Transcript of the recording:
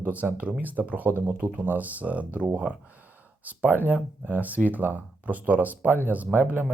До центру міста проходимо. Тут у нас друга спальня, світла простора спальня з меблями.